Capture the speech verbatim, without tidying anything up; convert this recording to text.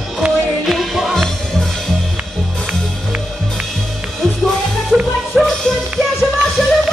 Ой, любовь. Ну что я хочу почувствовать, где же ваша любовь?